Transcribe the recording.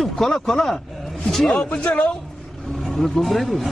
Kola kola. İçiyor. Ya bize ne? Bunu doldurayım mı?